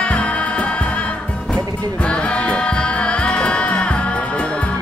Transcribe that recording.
Aspetta che te lo dico anch'io.